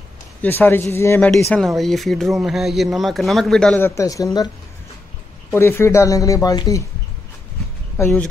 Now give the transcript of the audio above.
ये सारी चीज़ें, ये मेडिसिन है भाई, ये फीड रूम है, ये नमक भी डाला जाता है इसके अंदर, और ये फीड डालने के लिए बाल्टी का यूज।